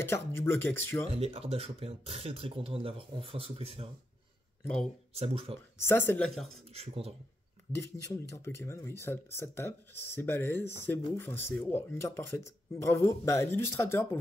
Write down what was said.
Carte du bloc X, tu vois. Elle est hard à choper, hein. Très très content de l'avoir enfin sous PCA. Bravo. Ça bouge pas. Ça, c'est de la carte. Je suis content. Définition d'une carte Pokémon, oui, ça tape, c'est balèze, c'est beau, enfin c'est oh, une carte parfaite. Bravo, bah, à l'illustrateur pour le